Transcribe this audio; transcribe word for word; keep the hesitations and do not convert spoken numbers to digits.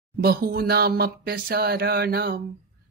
बहूनामप्यसाराणां.